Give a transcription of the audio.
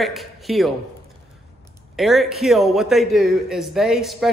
Erickhill. Erickhill, what they do is they specialize.